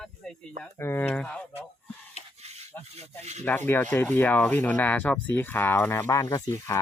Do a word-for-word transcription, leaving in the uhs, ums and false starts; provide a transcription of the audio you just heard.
เออ รักเดียวใจเดียว พี่หนูนาชอบสีขาวนะ บ้านก็สีขาว